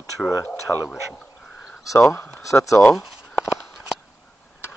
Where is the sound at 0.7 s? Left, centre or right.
Centre.